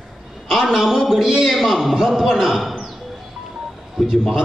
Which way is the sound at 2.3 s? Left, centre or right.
Centre.